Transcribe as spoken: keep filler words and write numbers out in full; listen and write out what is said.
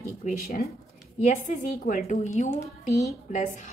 Equation S is equal to U T plus.